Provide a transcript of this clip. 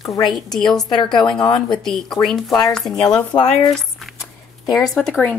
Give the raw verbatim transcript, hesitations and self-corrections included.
Great deals that are going on with the green flyers and yellow flyers. There's what the green